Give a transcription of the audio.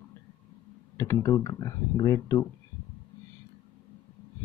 Technical Grade 2.